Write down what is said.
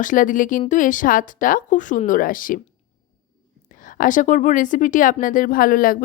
মশলা দিলে কিন্তু এর স্বাদটা খুব সুন্দর আসে। আশা করব রেসিপিটি আপনাদের ভালো লাগবে।